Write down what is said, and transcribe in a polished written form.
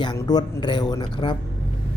อย่างรวดเร็วนะครับ